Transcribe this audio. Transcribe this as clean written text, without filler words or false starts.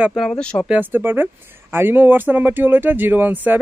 আপনারা আমাদের শপে আসতে পারবেন। আর ইমো হোয়াটসঅ্যাপ নাম্বারটি হলো এটা 017।